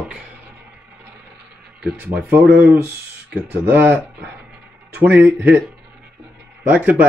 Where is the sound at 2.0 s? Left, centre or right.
Right.